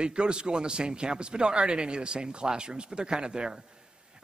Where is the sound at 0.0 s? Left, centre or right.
Right.